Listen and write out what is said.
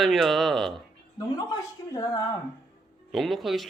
넉넉하게 시키면 되잖아. 넉넉하게.